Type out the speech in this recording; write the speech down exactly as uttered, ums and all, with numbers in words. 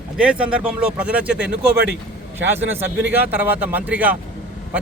అదే సందర్భంలో ప్రజల చేత ఎన్నుకోబడి శాసనసభ్యునిగా, తర్వాత మంత్రిగా.